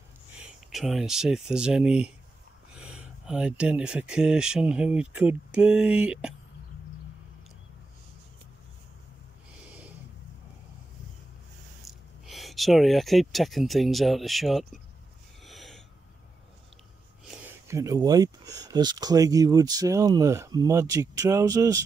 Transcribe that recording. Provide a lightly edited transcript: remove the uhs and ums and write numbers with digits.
Try and see if there's any identification who it could be. Sorry, I keep taking things out of shot. Going to wipe, as Cleggie would say, on the magic trousers.